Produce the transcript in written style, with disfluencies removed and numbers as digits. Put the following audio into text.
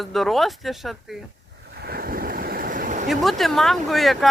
Дорослішати. І бути мамкою, яка